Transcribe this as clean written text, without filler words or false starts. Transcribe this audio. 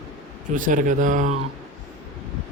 చూశారు కదా.